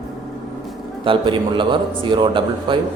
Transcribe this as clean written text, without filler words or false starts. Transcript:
താല്പര്യമുള്ളവർ 055.